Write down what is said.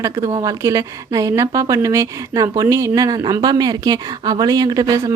நடக்குது உன் வாழ்க்கையில், நான் என்னப்பா பண்ணுவேன், நான் பொண்ணு என்ன நான் நம்பாமையா இருக்கேன், அவளும் என்கிட்ட பேச.